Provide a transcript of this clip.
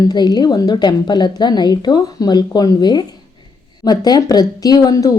ನಂತರ ಇಲ್ಲಿ ಒಂದು ಟೆಂಪಲ್ ಹತ್ರ ನೈಟು ಮಲ್ಕೊಂಡ್ವಿ. ಮತ್ತು ಪ್ರತಿಯೊಂದು.